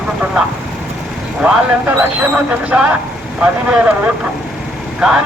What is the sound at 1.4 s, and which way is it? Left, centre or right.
Speech, right.